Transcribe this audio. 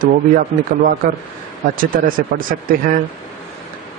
वो भी आप निकलवा कर अच्छी तरह से पढ़ सकते हैं।